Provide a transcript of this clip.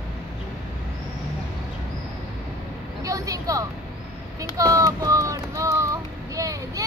Yo un 5. 5 por 2, 10. 10.